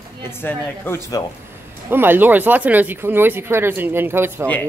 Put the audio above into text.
It's in Coatesville. Oh my lord, there's lots of noisy, noisy critters in Coatesville. Yeah.